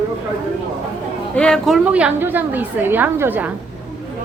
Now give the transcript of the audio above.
예, 골목 양조장도 있어요. 양조장.